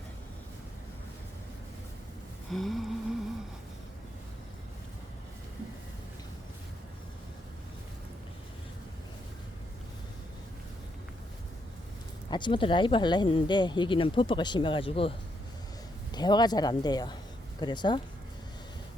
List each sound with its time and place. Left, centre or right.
2.5 s a sound: centre
12.3 s speech: centre
16.1 s speech: centre